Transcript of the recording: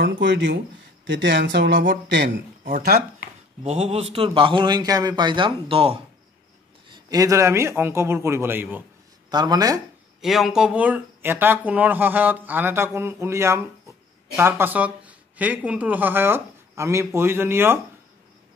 হৰণ কৰি দিওঁ, তেতিয়া এনচাৰ ওলাব 10। অৰ্থাৎ বহুভুজটোৰ বাহুৰ সংখ্যা আমি পাই যাম 10। এইদৰে আমি অংকবোৰ কৰিব লাগিব। তাৰমানে এই অংকবোৰ এটা কোণৰ সহায়ত আন এটা কোণ উলিয়াম, তাৰ পাছত সেই কোণটোৰ সহায়ত আমি প্ৰয়োজনীয়।